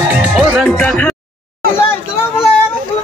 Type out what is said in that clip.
O rangchak.